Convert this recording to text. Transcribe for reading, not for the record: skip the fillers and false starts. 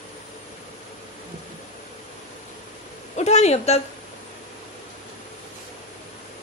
उठा नहीं अब तक।